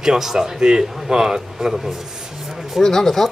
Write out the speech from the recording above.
けました。で、まあ、あなたと思います。これなんか。